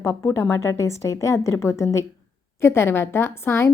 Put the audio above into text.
పప్పు టమాటా టేస్ట్ అయితే అదిరిపోతుంది. ఇక తర్వాత సాయంత్రం.